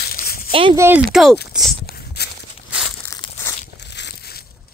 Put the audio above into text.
And there's goats.